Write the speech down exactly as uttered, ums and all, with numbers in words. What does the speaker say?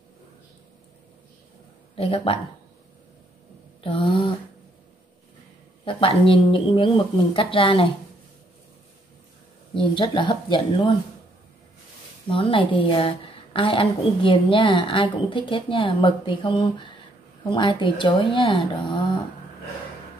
Đây các bạn. Đó. Các bạn nhìn những miếng mực mình cắt ra này, nhìn rất là hấp dẫn luôn. Món này thì ai ăn cũng ghiền nha, ai cũng thích hết nha. Mực thì không không ai từ chối nha. Đó.